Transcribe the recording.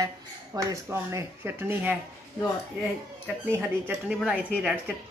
और इसको हमने चटनी है जो ये चटनी हरी चटनी बनाई थी, रेड।